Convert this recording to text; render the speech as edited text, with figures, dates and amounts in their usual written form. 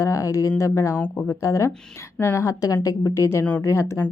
ಇಲ್ಲಿಂದ ಬೆಳಗಾವಿಗೆ ಹೋಗ್ಬೇಕಾದ್ರೆ ನಾನು 10 ಗಂಟೆಗೆ ಬಿಟ್ಟಿದ್ದೆ ನೋಡಿರಿ. 10 ಗಂಟೆ.